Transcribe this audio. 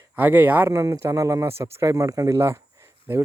ಹಾಗೆ ಯಾರು ನನ್ನ ಚಾನಲನ್ನು ಸಬ್ಸ್ಕ್ರೈಬ್ ಮಾಡ್ಕೊಂಡಿಲ್ಲ, ದಯವಿಟ್ಟು.